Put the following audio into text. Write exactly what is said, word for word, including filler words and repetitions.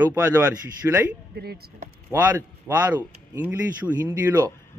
ప్రభుపాదుల వారి శిష్యులై great sir. వారు వారు ఇంగ్లీషు, హిందీలో.